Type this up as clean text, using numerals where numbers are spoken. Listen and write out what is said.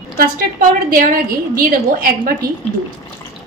Custard powder দেওয়ার আগে দিয়ে দেবো এক বাটি দুধ।